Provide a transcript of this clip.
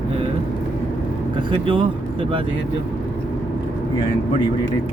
เออ ก็คิดอยู่ คิดว่าสิเฮ็ดอยู่ อย่างพอดีพอดีได้